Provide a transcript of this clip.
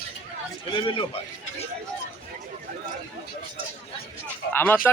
আমার তো।